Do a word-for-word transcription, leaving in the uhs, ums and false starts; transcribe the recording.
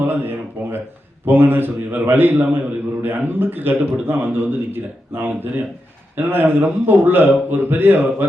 ஏங்க போங்க போங்கன்னு சொல்லி வேறு வழி இல்லாமல் இவர் இவருடைய அன்புக்கு கட்டுப்பட்டு தான் வந்து வந்து நிற்கிறேன். நான் உனக்கு தெரியும். ஏன்னா எனக்கு ரொம்ப உள்ள ஒரு பெரிய.